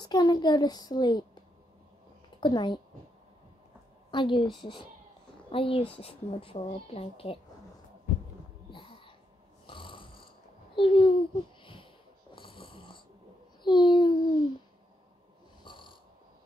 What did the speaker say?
Just gonna go to sleep. Good night. I use this mud for a blanket.